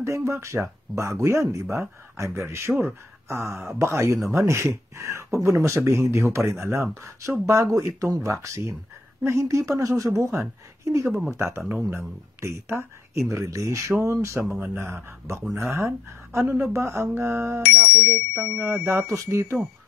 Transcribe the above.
Dengvaxia? Bago yan, di ba? I'm very sure. Baka yun naman eh. Huwag mo naman sabihin hindi mo pa rin alam. So, bago itong vaccine na hindi pa nasusubukan, hindi ka ba magtatanong ng data in relation sa mga nabakunahan? Ano na ba ang nakolektang datos dito?